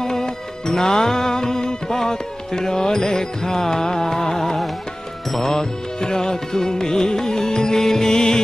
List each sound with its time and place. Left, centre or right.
0.0 s music: centre
5.6 s music: left